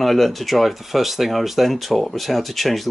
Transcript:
I learnt to drive, the first thing I was then taught was how to change the